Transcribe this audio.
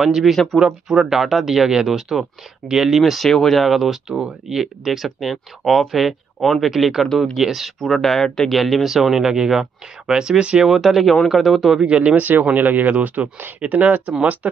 1 GB से पूरा पूरा डाटा दिया गया है दोस्तों, गैलरी में सेव हो जाएगा दोस्तों। ये देख सकते हैं ऑफ है, ऑन पे क्लिक कर दो, पूरा डायरेक्ट गैलरी में सेव होने लगेगा। वैसे भी सेव होता है लेकिन ऑन कर दो तो भी गैलरी में सेव होने लगेगा दोस्तों। इतना मस्त।